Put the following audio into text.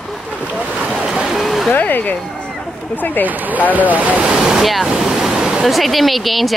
Good. Looks like they got a little ahead. Yeah. Looks like they made gains.